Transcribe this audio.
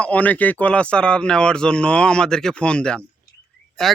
অনেকেই কলা চারা নেওয়ার জন্য আমাদেরকে ফোন দেন।